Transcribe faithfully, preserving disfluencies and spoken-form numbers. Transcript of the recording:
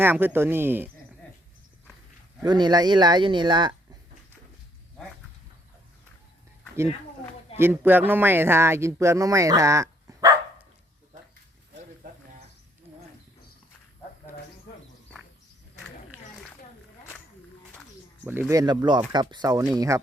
งามคือตัวนี้ อยู่นี่ละอีหลาอยู่นี่ละ กิน กินเปลือกหน่อไม้ทากินเปลือกหน่อไม้ทา บริเวณรอบๆครับเสานี่ครับ